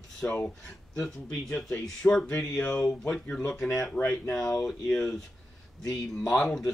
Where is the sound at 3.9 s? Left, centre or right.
Left.